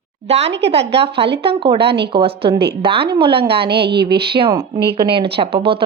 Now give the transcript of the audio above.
దానికి తగ్గ ఫలితం కూడా నీకు వస్తుంది. దాని మూలంగానే ఈ విషయం నీకు నేను చెప్పబోతున్నాను.